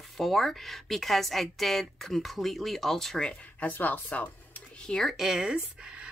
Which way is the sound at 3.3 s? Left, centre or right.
Left.